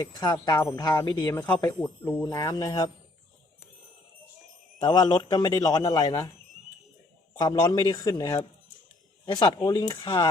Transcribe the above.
คราบกาวผมทาไม่ดีมันเข้าไปอุดรูน้ำนะครับ แต่ว่ารถก็ไม่ได้ร้อนอะไรนะ ความร้อนไม่ได้ขึ้นนะครับ ไอสัตว์โอลิงขา